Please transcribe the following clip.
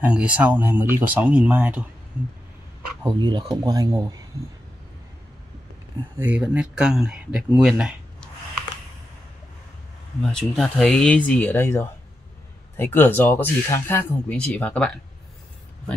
Hàng ghế sau này mới đi có 6.000 mai thôi, hầu như là không có ai ngồi. Ghế vẫn nét căng này, đẹp nguyên này. Và chúng ta thấy gì ở đây rồi? Thấy cửa gió có gì khang khác không quý anh chị và các bạn?